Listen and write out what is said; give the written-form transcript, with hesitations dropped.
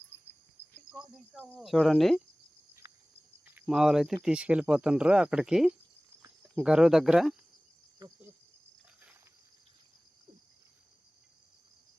చూడండి, మా వాళ్ళు అయితే తీసుకెళ్ళిపోతుండ్రు అక్కడికి గరువు దగ్గర.